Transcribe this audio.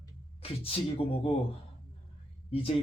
규칙이고 뭐고 이제.